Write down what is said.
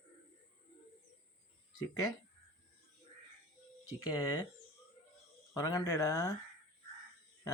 ചിക്കേ ചിക്കേ, ഉറങ്ങണ്ടേടാ.